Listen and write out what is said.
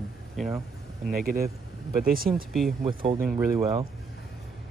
You know, a negative, but they seem to be withholding really well.